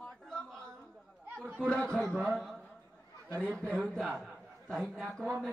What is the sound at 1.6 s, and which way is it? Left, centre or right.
A man's voice, centre.